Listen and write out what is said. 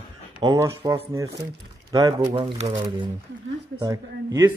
Alloh shifosini bersin. Дай Бог вам выздоровления. Так. Есть.